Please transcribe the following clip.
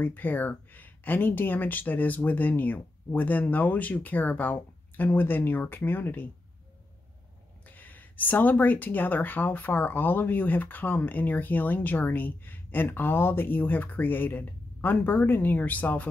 Repair any damage that is within you, within those you care about, and within your community. Celebrate together how far all of you have come in your healing journey and all that you have created. Unburden yourself.